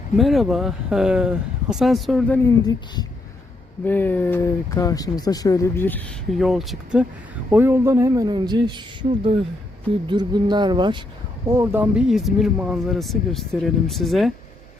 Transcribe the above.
Merhaba, asansörden indik ve karşımıza şöyle bir yol çıktı. O yoldan hemen önce şurada bir dürbünler var. Oradan bir İzmir manzarası gösterelim size.